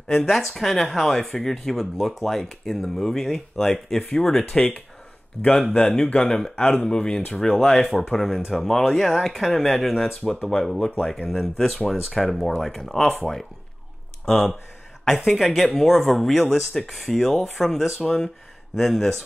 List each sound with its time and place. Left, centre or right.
0.2 s speech: centre
4.5 s speech: left